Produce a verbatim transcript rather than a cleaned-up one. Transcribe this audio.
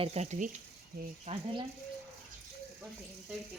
કાઢવી એ કાઢેલા, પછી એને તડકે.